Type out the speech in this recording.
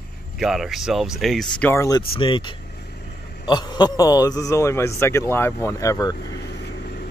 Got ourselves a scarlet snake. Oh, this is only my second live one ever.